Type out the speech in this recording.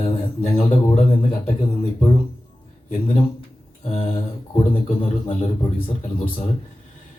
ഞങ്ങളുടെ കൂടെ നിന്ന് കട്ടക്ക് നിന്ന് ഇപ്പോഴും എന്തിനും കൂടെ നിൽക്കുന്ന ഒരു നല്ലൊരു പ്രൊഡ്യൂസർ കലന്തൂർ സാറ്.